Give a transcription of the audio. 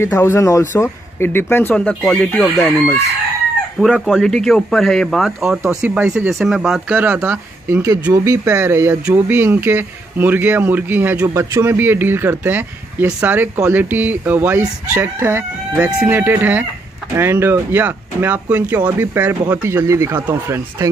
Thousand also, it depends on the quality of the animals. पूरा quality के ऊपर है ये बात। और तौसीफ़ भाई से जैसे मैं बात कर रहा था, इनके जो भी पैर है या जो भी इनके मुर्गे या मुर्गी हैं जो बच्चों में भी ये डील करते हैं, ये सारे quality wise checked हैं, वैक्सीनेटेड हैं। एंड या मैं आपको इनके और भी पैर बहुत ही जल्दी दिखाता हूँ फ्रेंड्स। Thank.